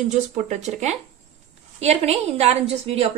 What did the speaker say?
Juice போட்டு வச்சிருக்கேன். ஏற்கனவே இந்த orange juice video.